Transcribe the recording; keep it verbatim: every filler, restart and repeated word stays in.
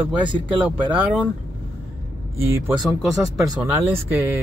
Les voy a decir que la operaron y pues son cosas personales que.